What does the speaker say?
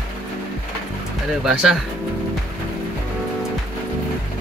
Aduh, basah.